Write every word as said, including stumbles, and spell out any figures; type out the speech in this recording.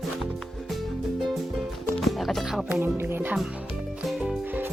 แล้วก็จะเข้าไปในบริเวณถ้ำ